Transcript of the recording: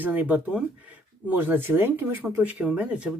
Батон можна ціленькими шматочками, у мене це буде.